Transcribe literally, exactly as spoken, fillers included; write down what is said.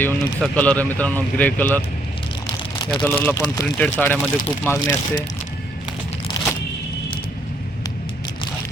युनिकचा colour आहे मित्रांनो, grey colour. या कलरला पण प्रिंटेड साड्यामध्ये खूप मागणी असते.